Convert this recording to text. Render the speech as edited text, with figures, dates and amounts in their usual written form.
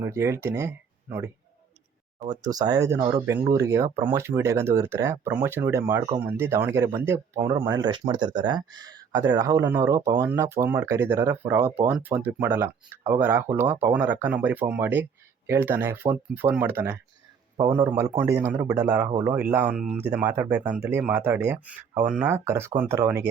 ಹೇಳ್ತೀನಿ ನೋಡಿ. ಅವತ್ತು ಸಾಯೋದನವರು ಬೆಂಗಳೂರಿಗೆ ಪ್ರಮೋಷನ್ ವೀಡಿಯೋಗಂತ ಹೋಗಿರ್ತಾರೆ. ಪ್ರಮೋಷನ್ ವೀಡಿಯೋ ಮಾಡ್ಕೊಂಬಂದು ದಾವಣಗೆರೆ ಬಂದು ಪವನ್ ಅವ್ರ ಮನೇಲಿ ರೆಸ್ಟ್ ಮಾಡ್ತಿರ್ತಾರೆ. ಆದರೆ ರಾಹುಲ್ ಅನ್ನೋರು ಪವನ್ನ ಫೋನ್ ಮಾಡಿ ಕರೀತಾರೆ. ಪವನ್ ಫೋನ್ ಪಿಕ್ ಮಾಡಲ್ಲ. ಅವಾಗ ರಾಹುಲ್ ಪವನ ಅಕ್ಕ ನಂಬರಿಗೆ ಫೋನ್ ಮಾಡಿ ಹೇಳ್ತಾನೆ, ಫೋನ್ ಮಾಡ್ತಾನೆ. ಪವನ್ ಅವ್ರು ಮಲ್ಕೊಂಡಿದ್ದೀನಿ ಅಂದರೂ ಬಿಡಲ್ಲ ರಾಹುಲ್. ಇಲ್ಲ, ಅವನ ಜೊತೆ ಮಾತಾಡ್ಬೇಕಂತೇಳಿ ಮಾತಾಡಿ ಅವನ್ನ ಕರೆಸ್ಕೊಂತಾರೆ ಅವನಿಗೆ.